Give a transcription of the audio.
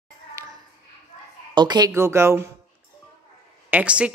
Okay, Google, execute.